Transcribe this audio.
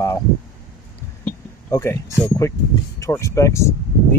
Wow. Okay, so quick torque specs.